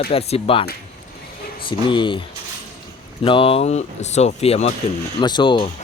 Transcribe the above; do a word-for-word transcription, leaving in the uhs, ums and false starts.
แปดสิบบาท สิมี น้องโซเฟียมาขึ้นมาโชว์.